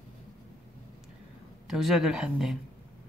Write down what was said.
توزيع ذو الحدين.